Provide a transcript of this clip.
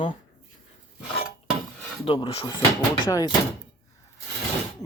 Добре, що все виходить.